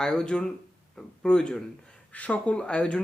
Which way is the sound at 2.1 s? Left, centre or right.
Left.